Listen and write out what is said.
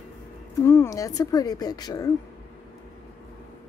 That's a pretty picture.